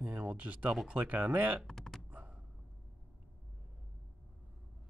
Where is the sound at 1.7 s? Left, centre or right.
Centre.